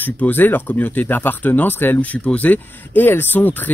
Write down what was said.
Supposée, leur communauté d'appartenance réelle ou supposée, et elles sont très